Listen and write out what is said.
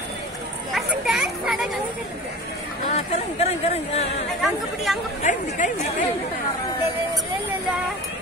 கரங் கரங் கரங். அங்க பிடி, அங்க. கை பிடி, கை பிடி, கை பிடி.